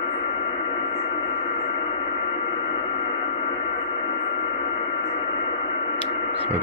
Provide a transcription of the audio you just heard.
So